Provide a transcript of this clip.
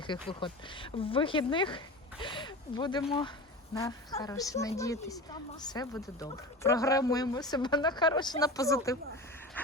Вихідних будемо на хороше надіятись. Все буде добре. Програмуємо себе на хороше, на позитив.